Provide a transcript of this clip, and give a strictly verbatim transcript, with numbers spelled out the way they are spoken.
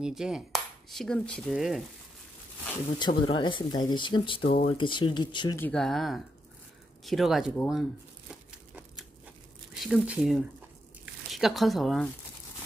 이제 시금치를 무쳐보도록 하겠습니다. 이제 시금치도 이렇게 줄기, 줄기가 길어가지고 시금치 키가 커서.